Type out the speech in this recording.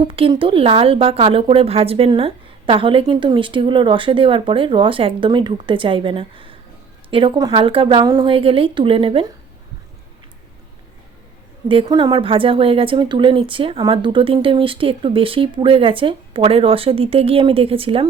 খুব কিন্তু লাল বা কালো করে ভাজবেন না, তাহলে কিন্তু মিষ্টিগুলো রসে দেওয়ার পরে রস একদমই ঢুকতে চাইবে না। এরকম হালকা ব্রাউন হয়ে গেলেই তুলে নেবেন। দেখুন আমার ভাজা হয়ে গেছে, আমি তুলে নিচ্ছি। আমার দুটো তিনটে মিষ্টি একটু বেশিই পুড়ে গেছে, পরে রসে দিতে গিয়ে আমি দেখেছিলাম।